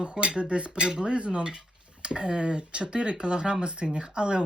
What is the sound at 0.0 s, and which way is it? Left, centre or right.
Speech, right.